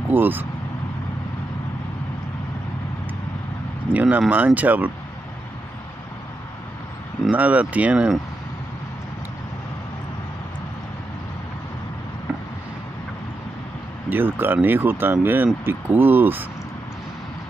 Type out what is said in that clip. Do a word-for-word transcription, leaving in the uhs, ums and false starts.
Ni una mancha, nada tienen. Y el canijo también, picudos.